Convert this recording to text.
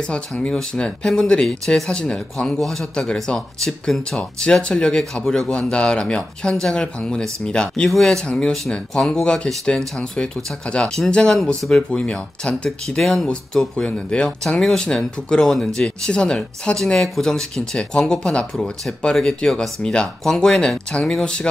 장민호 씨는 팬분들이 제 사진을 광고하셨다 그래서 집 근처 지하철역에 가보려고 한다라며 현장을 방문했습니다. 이후에 장민호 씨는 광고가 게시된 장소에 도착하자 긴장한 모습을 보이며 잔뜩 기대한 모습도 보였는데요. 장민호 씨는 부끄러웠는지 시선을 사진에 고정시킨 채 광고판 앞으로 재빠르게 뛰어갔습니다. 광고에는 장민호 씨가